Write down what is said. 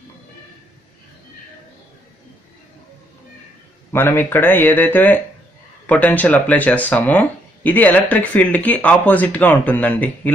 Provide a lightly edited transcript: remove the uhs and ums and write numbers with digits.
మనం ఇక్కడ ఏదైతే పొటెన్షియల్ అప్లై చేస్తామో ఇది ఎలక్ట్రిక్ ఫీల్డ్కి ఆపోజిట్గా ఉంటుందండి.